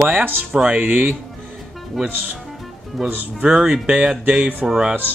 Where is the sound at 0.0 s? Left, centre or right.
Right.